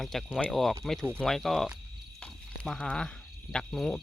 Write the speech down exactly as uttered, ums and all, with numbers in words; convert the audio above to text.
ลังจากหวยออกไม่ถูกหวยก็ มาหาดักหนู